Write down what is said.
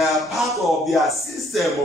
Part of their system.